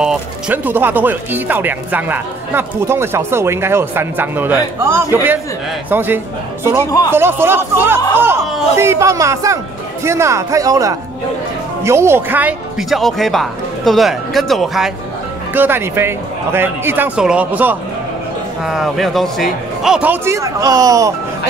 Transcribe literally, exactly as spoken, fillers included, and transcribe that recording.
全图的话都会有一到两张啦，那普通的小色违应该会有三张，对不对？哦，右边什么东西？索罗，索罗，索罗，索罗！哦，第一包马上，天哪，太欧了！由我开比较 OK 吧，对不对？跟着我开，哥带你飞，OK，一张索罗不错。啊，没有东西。哦，头巾哦。哎。